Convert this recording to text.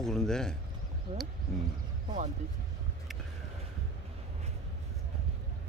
그런데. 그래? 응. 그럼 안 되지.